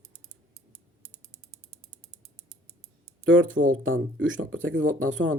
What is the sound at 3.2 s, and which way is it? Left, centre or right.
Speech, right.